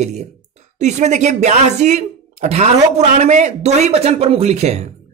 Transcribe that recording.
लिए। तो इसमें देखिए व्यास जी 18 पुराण में दो ही वचन प्रमुख लिखे हैं।